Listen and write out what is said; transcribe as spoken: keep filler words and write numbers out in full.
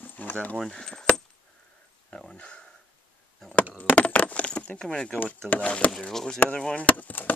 What was that one? That one. That one's a little bit. I think I'm gonna go with the lavender. What was the other one?